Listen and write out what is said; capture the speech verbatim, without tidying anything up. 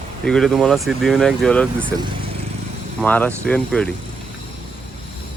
इकडे तुम्हाला सिद्धिविनायक ज्वेलर्स दिसेल, महाराष्ट्रीयन पेढी.